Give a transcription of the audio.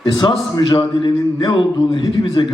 Esas mücadelenin ne olduğunu hepimize.